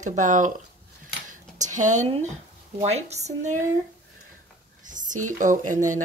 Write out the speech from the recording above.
About 10 wipes in there. See, oh, and then